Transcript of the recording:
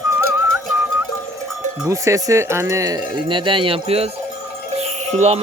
Bu sesi hani neden yapıyoruz? Sulama.